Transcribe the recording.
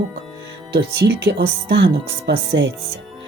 то тільки останок спасеться.